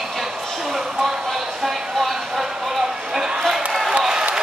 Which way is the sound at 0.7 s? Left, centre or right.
Centre.